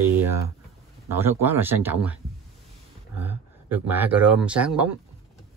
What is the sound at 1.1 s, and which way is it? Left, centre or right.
Speech, centre.